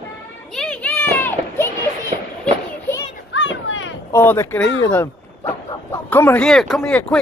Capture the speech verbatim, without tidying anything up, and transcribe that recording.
New Year! Can you see? Can you hear the fireworks? Oh, they can hear them. Come here, come here, quick.